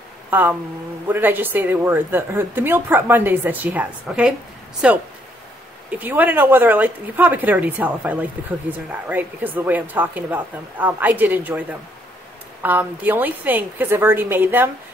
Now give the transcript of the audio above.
What did I just say they were? The Meal Prep Mondays that she has, okay? So if you want to know whether I like, you probably could already tell if I like the cookies or not, right? Because of the way I'm talking about them. I did enjoy them. The only thing, because I've already made them,